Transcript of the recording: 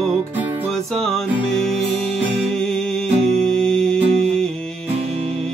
Was on me.